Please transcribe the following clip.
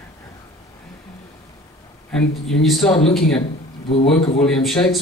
And when you start looking at the work of William Shakespeare,